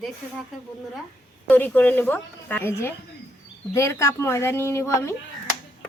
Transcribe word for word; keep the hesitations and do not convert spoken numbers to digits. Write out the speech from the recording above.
দেখতে থাকে বন্ধুরা, তৈরি করে নেব। এই যে দেড় কাপ ময়দা নিয়ে নেব আমি।